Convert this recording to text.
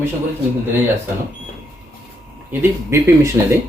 Machine గురించి మీకు తెలియజేస్తాను. ఇది బీపీ మిషన్. ఇది.